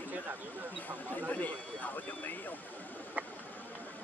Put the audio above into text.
好就没有。